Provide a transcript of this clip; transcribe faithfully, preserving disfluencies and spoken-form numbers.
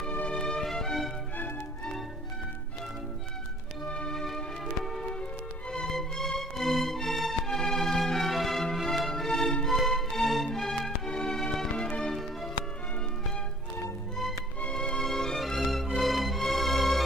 (no speech)